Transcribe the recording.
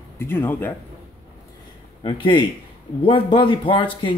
Did you know that? Okay, what body parts can